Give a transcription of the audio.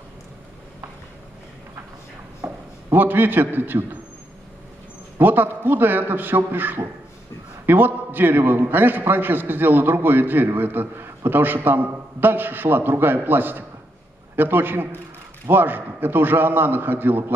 Вот видите этот этюд? Вот откуда это все пришло. И вот дерево. Конечно, Франческа сделала другое дерево, это потому что там дальше шла другая пластика. Это очень важно. Это уже она находила пластику.